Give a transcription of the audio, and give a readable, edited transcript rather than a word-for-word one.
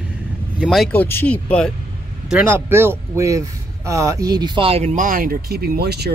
You might go cheap, but they're not built with E85 in mind or keeping moisture.